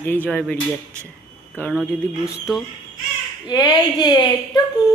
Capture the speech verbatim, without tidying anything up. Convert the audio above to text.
এই জয় বেরিয়ে যাচ্ছে, কারণ ও যদি বুঝতো। এই যে টুকি।